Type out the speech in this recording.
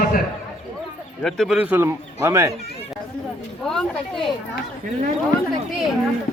எட்டு பேருக்கு சொல்லு மாமே. ஓம் சக்தி, ஓம் சக்தி.